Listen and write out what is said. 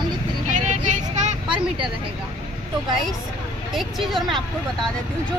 Only 300 पर metre रहेगा। तो गाइस एक चीज़ और मैं आपको बता देती हूँ, जो